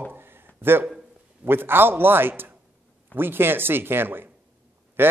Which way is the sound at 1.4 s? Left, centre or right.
Right.